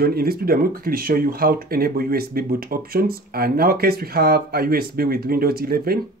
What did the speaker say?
In this video, I'm going to quickly show you how to enable USB boot options. And in our case, we have a USB with Windows 11.